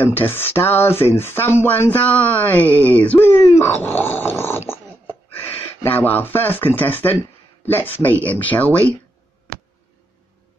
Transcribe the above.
To Stars in Someone's Eyes. Woo! Now our first contestant, let's meet him, shall we?